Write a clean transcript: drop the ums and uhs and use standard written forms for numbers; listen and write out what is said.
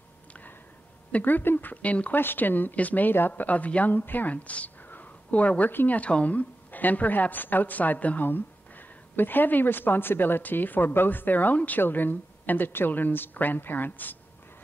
The group in question is made up of young parents who are working at home and perhaps outside the home, with heavy responsibility for both their own children and the children's grandparents.